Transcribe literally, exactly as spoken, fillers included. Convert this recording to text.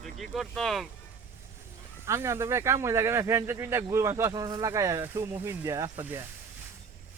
কি করতাম? আমি অন্তত কাম হয়ে লাগে, ফ্যানটা টুইনটা ঘুরবাম, চশমা লাগাই শু মুফিন দিয়া রাস্তা দিয়া।